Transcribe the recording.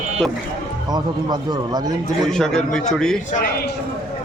আমার সাথে তুমি বাধ্য করো লাগে। পুঁই শাকের মিচুরি।